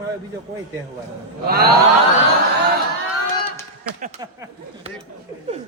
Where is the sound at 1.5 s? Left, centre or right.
Right.